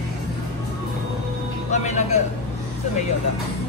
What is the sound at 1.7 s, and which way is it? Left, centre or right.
Speech, left.